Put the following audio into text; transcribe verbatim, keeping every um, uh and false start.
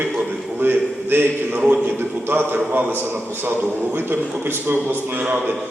Приклади, коли деякі народні депутати рвалися на посаду голови Тернопільської обласної ради.